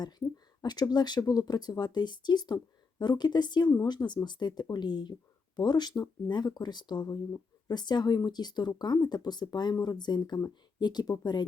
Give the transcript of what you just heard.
А щоб легше було працювати із тістом, руки та стіл можна змастити олією. Борошно не використовуємо. Розтягуємо тісто руками та посипаємо родзинками, які попередньо.